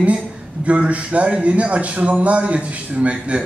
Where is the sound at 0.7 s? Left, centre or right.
Right.